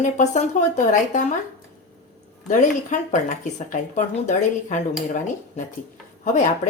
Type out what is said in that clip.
તમને પસંદ હોય તો રાયતામાં દળેલી ખાંડ પણ નાખી શકાય, પણ હું દળેલી ખાંડ ઉમેરવાની નથી. હવે આપણે